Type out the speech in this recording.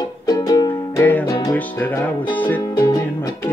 And I wish that I was sitting in my kitchen.